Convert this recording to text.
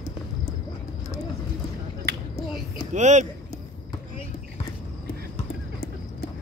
12.